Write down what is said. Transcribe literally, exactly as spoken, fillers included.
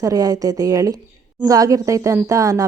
ಸರಿ ಆಯ್ತೈತೆ ಹೇಳಿ? ಹಿಂಗಾಗಿರ್ತೈತೆ ಅಂತ. ನಾವು.